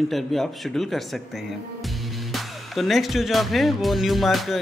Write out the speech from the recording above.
Interview आप schedule कर सकते हैं। तो नेक्स्ट जो जॉब है वो न्यूमार्क